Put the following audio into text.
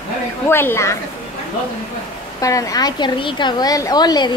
Huela. Para, ay, qué rica, huele. Ole.